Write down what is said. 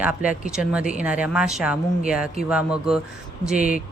आपल्या किचनमध्ये येणाऱ्या माशा, मुंग्या किंवा मग जे.